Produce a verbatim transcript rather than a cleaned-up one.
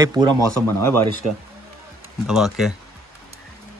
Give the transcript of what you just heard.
पूरा मौसम बना हुआ है बारिश का दबा के।